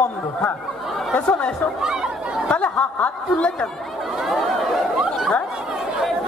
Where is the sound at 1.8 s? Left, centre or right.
Centre.